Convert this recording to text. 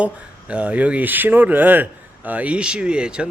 여기 신호를 ECU에.